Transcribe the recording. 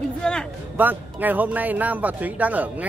Bình Dương ạ. Vâng, ngày hôm nay Nam và Thúy đang ở ngay.